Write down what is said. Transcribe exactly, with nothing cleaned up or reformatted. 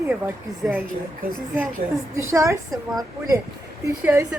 Ya bak güzelliği. Düşeceksin kız, Güzel. düşeceksin. Kız düşersin Makbule. Düşersin.